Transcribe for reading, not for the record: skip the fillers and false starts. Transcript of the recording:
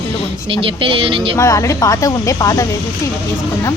నేను చెప్పేది ఏదో నేను మా ఆల్రెడీ పాత ఉండే, పాత వేసేసి ఇవి తీసుకున్నాం.